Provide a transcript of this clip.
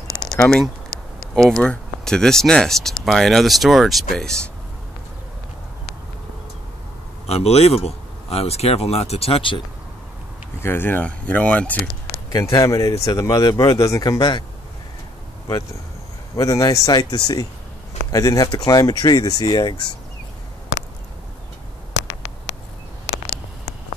Coming over to this nest by another storage space. Unbelievable. I was careful not to touch it because, you know, you don't want to contaminate it so the mother bird doesn't come back. But what a nice sight to see. I didn't have to climb a tree to see eggs.